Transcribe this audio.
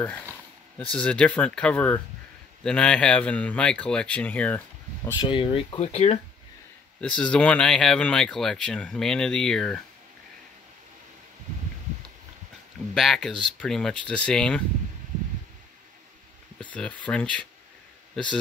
This is a different cover than I have in my collection here. I'll show you right quick here. This is the one I have in my collection, Man of the Year. Back is pretty much the same with the French. This